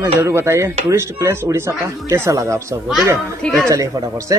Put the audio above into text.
में जरूर बताइए टूरिस्ट प्लेस उड़ीसा का कैसा लगा आप सबको, ठीक है? तो चलिए फटाफट से।